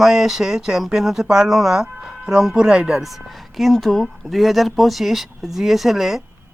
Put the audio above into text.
এসে চ্যাম্পিয়ন হতে পারল না রংপুর রাইডার্স। কিন্তু 2025 জিএসএলে।